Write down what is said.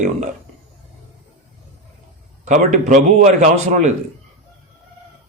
ఉన్నారు. కాబట్టి ప్రభు వారికి అవసరం లేదు.